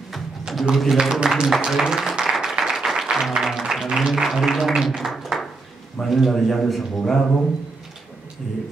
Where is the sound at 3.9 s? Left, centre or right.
Centre.